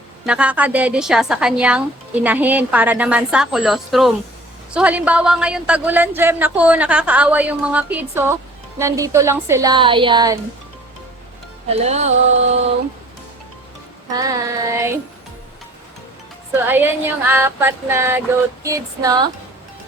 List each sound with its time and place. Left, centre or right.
0.3 s a woman's voice: centre
11.7 s music: right
14.1 s speech: centre
16.5 s speech: centre